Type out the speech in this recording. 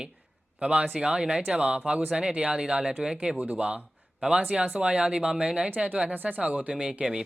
ဗန်ပါစီက United မှာဖာဂူဆန်နဲ့တရားသေးတာလက်တွဲခဲ့ဖူးသူပါ။ဗန်ပါစီဟာဆိုပါရာသီမှာ Man United အတွက်26ဂိုးသွင်းပေးခဲ့ပြီး